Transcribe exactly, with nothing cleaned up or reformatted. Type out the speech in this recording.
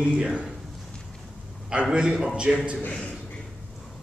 Media. I really object to that.